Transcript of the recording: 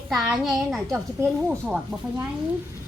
ตาใหญ่น่ะเจ้าสิไปเห็นหูสอดบ่พ่อใหญ่